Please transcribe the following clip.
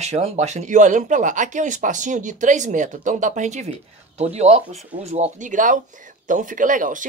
Baixando, baixando e olhando para lá. Aqui é um espacinho de 3 metros, então dá pra gente ver. Tô de óculos, uso óculos de grau, então fica legal. Se